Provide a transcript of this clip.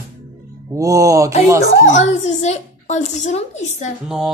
Ło, jakie Ej, no, maski. ale to jest zarąbiste. No.